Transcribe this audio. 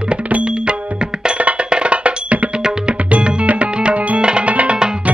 (no speech)